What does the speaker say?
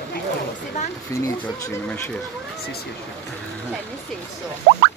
Finito il cinema, è sceso. Sì, è sceso. Cioè, nel senso.